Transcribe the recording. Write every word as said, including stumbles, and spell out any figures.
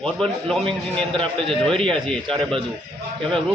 Urban પ્લોમિંગની અંદર આપણે જે જોઈ રહ્યા છીએ ચારે બાજુ કે હવે.